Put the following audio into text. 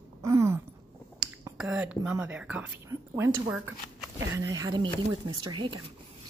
Good Mama Bear coffee. Went to work and I had a meeting with Mr. Hagen.